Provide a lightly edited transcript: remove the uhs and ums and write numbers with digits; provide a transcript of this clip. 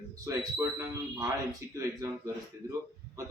So ಎಕ್ಸ್ಪರ್ಟ್ನಾಗ ನಂಗೆ ಭಾಳ MCQ exams ಬರೆಸ್ತಿದ್ರು. ಮತ್ತು.